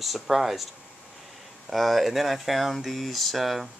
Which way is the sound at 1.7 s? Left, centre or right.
Centre.